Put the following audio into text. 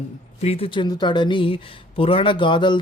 ప్రీతి చెందుతాడని పురాణ గాథల.